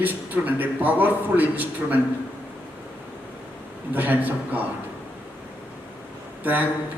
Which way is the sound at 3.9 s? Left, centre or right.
Right.